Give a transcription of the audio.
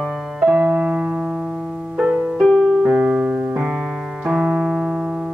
(no speech)